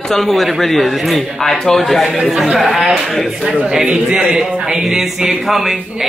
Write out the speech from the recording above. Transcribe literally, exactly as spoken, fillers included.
Tell him who it really is. It's me. I told you I knew it was gonna happen, and he did it, and you didn't see it coming.